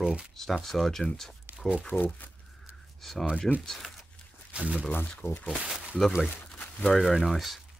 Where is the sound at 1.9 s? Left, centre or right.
Left.